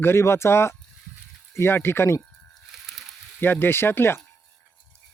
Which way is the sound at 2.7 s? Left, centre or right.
Centre.